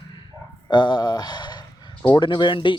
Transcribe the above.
റോഡിന് വേണ്ടി.